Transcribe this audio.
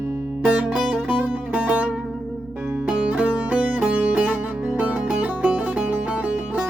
(no speech)